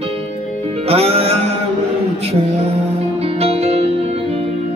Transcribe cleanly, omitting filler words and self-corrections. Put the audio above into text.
I will try.